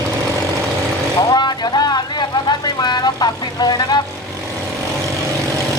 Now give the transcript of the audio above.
เพราะว่าเดี๋ยวถ้าเรียกแล้วท่านไม่มาเราตัดสิทธิ์เลยนะครับ